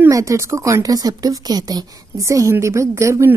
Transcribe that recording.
Methods को contraceptive कहते हैं, जिसे हिंदी में गर्भ।